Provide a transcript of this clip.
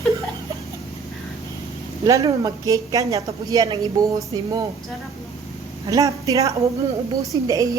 Lalo mag-cake ka niya, tapos yan ang ibuhos nimo. Sarap, no? Hala, tira, huwag mong ubusin dahil.